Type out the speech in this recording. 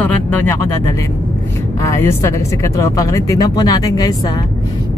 Restaurant daw niya ako dadalhin. Ayos talaga si Katropang rin. Tignan po natin, guys, ha.